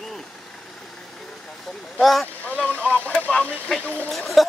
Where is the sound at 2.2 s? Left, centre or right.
Left.